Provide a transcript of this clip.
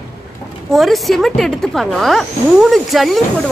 ஒரு சிமெண்ட் எடுத்துப்பாங்களாம், 3 ஜல்லி போடுவாங்க.